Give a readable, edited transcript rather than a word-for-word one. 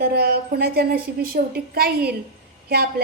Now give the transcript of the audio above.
तर कुणाच्या नशिबी शेवटी काय येईल हे आपल्या.